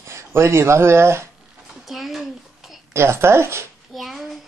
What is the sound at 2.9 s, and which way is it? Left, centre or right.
Speech, right.